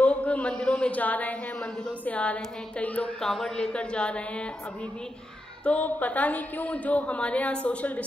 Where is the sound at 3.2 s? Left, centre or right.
Centre.